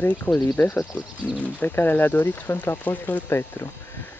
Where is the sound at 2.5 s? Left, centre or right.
Left.